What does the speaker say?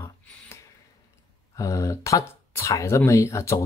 啊。他踩这么走。